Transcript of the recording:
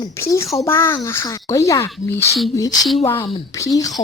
มือนพี่เขาบ้างอะค่ะ ก็อยากมีชีวิตชีวาเหมือนพี่เขา